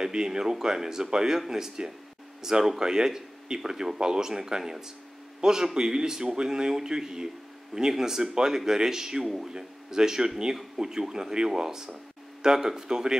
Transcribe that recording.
Обеими руками за поверхности, за рукоять и противоположный конец. Позже появились угольные утюги, в них насыпали горящие угли, за счет них утюг нагревался. Так как в то время